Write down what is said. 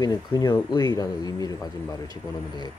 여기는 그녀의라는 의미를 가진 말을 집어넣으면 되겠고.